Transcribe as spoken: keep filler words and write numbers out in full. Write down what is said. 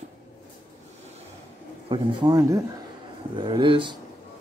If I can find it, there it is.